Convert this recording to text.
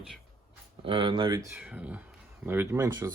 Навіть менше.